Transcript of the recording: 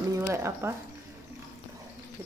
Menyulai apa?